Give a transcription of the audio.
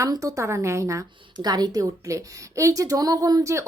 তো তারা নেয় না গাড়িতে উঠলে। এই যে জনগণ যে